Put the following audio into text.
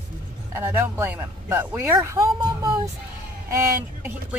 And I don't blame him. But we are home almost. And